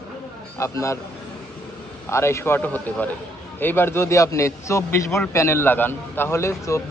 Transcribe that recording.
আপনার 250 ওয়াটও হতে পারে। এইবার যদি আপনি 24 ভোল্ট প্যানেল লাগান তাহলে